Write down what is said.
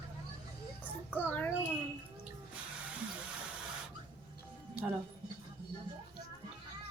খুব গরম। ধরো।